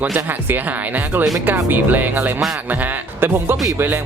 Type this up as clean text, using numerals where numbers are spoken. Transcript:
มันจะหักเสียหายนะฮะก็เลยไม่กล้าบีบแรงอะไรมากนะฮะแต่ผมก็บีบไปแรง